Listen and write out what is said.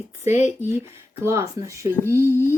Це і класно, що її.